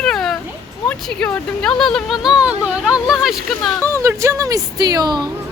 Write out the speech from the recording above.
Mochi gördüm. Alalım mı ne olur? Allah aşkına. Ne olur canım istiyor.